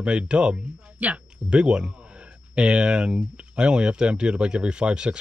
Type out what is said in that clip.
Rubbermaid tub. Yeah. A big one. And I only have to empty it like every 5-6